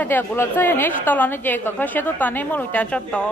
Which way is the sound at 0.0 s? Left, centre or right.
Centre.